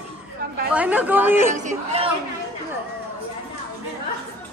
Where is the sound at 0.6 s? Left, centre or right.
Centre.